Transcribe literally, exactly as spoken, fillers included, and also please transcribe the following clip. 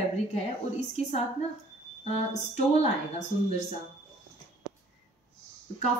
Fabric है और इसके साथ ना स्टोल आएगा सुंदर सा। काफी।